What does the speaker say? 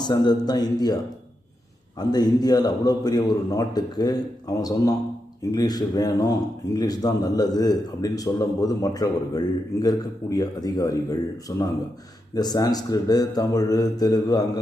சேர்ந்தது தான் இந்தியா. அந்த இந்தியாவில் அவ்வளோ பெரிய ஒரு நாட்டுக்கு அவன் சொன்னான், இங்கிலீஷ் வேணும், இங்கிலீஷ் தான் நல்லது அப்படின்னு சொல்லும்போது மற்றவர்கள் இங்கே இருக்கக்கூடிய அதிகாரிகள் சொன்னாங்க, இந்த சான்ஸ்கிரிட்டு, தமிழ், தெலுங்கு.